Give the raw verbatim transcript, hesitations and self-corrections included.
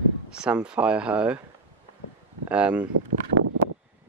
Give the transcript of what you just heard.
Samphire Hoe. Um,